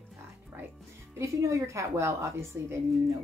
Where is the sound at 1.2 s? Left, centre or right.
Right.